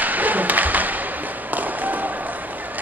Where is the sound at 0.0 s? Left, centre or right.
Right.